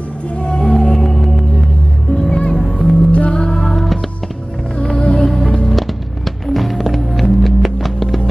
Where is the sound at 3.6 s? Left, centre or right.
Centre.